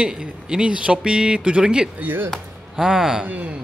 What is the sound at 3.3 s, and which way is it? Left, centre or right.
Speech, right.